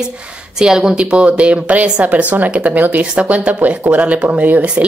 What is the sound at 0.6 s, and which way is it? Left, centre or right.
A woman's voice, centre.